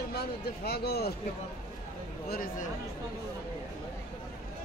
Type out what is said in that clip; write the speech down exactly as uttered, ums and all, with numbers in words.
মানুষ যে পাগল করেছে।